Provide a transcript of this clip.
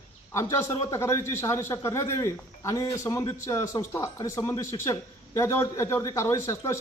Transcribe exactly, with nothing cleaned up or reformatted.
आमच्या सर्व तक्रारीची शहानिशा करण्यात यावी आणि संबंधित श- संस्था आणि संबंधित शिक्षक याच्यावर याच्यावरती कारवाई शासना.